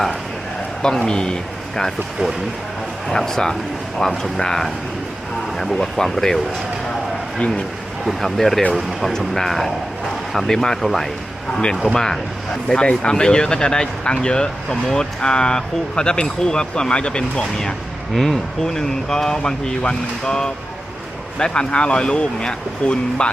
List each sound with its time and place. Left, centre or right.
0.8 s speech: centre
8.0 s speech: centre; by 23.3 s left